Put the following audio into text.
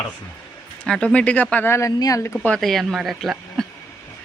ఆటోమేటిక్గా పదాలన్నీ అల్లుకుపోతాయి అన్నమాట అట్లా.